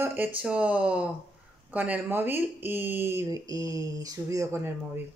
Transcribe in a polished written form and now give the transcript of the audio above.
Hecho con el móvil y subido con el móvil.